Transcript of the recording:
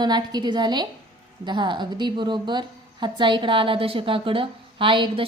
8 किती झाले? 10. अगदी बरोबर. हातचा इकडं आला दशकाकडं. हा एक.